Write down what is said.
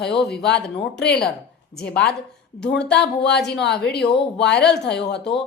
થયો વિવાદનો ટ્રેલર, જે બાદ ધૂણતા ભુવાજીનો આ વિડીયો વાયરલ થયો હતો.